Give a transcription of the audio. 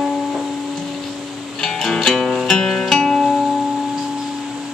(no speech)